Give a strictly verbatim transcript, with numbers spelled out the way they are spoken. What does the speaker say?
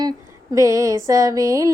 వేసవి.